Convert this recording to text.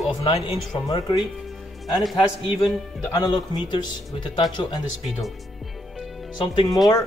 Of 9-inch from Mercury, and it has even the analog meters with the tacho and the speedo. Something more